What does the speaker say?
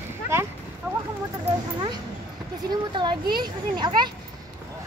Kan? Aku akan muter dari sana ke sini, muter lagi ke sini, oke?